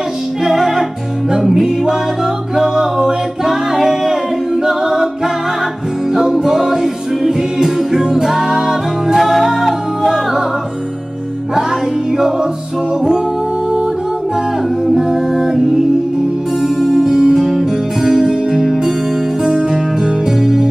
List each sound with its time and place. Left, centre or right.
0.4 s music: centre
4.6 s a capella: centre
6.1 s music: centre
15.0 s music: centre
16.6 s music: centre
17.0 s music: centre
17.4 s music: centre
18.1 s music: centre